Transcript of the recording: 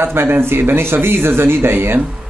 Medencében is a vízözön idején.